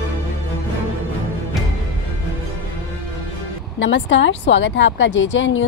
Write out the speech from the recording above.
नमस्कार, स्वागत है आपका JJN news.